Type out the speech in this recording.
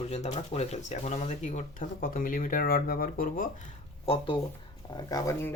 পর্যন্ত আমরা করে ফেলছি। এখন আমাদের কি করতে হবে, কত মিলিমিটার রড ব্যবহার করব, কত কাভারিং।